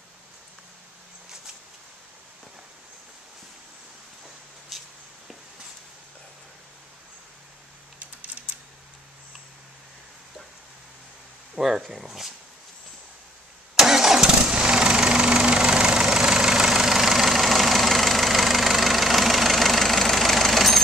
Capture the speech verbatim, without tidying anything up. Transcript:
Wire came off.